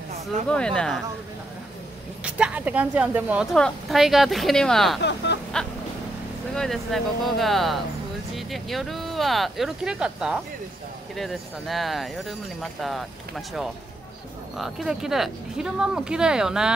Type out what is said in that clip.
すごいね。来たって感じやん。でもタイガー的には。あ、すごいですね。ここが富士で夜は夜綺麗かった？綺麗でしたね。夜にまた来ましょう。あ、綺麗綺麗。昼間も綺麗よね。